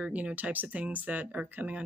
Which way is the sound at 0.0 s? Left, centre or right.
Right.